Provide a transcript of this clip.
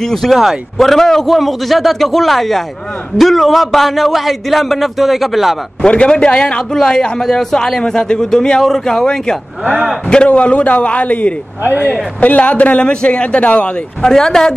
Usugahay. Warnimada kuwa Muqdisho dadka ku laayahay dil uma baahna, waxay dilaanba naftooday ka bilaabaan. War gabadhii ayaan Cabdulaahi Axmed ee soo caleemasaatay guddoomiyaha ururka haweenka Garow waa lagu dhaawacaa la yidhi, ilaa haddana lama sheegin cidda dhaawacday. Aryaadhaha.